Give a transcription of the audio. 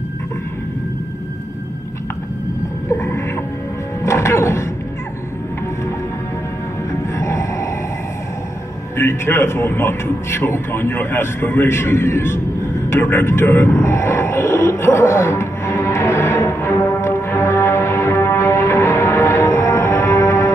Be careful not to choke on your aspirations, Director.